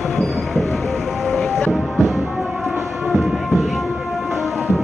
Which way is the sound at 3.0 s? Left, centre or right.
Centre.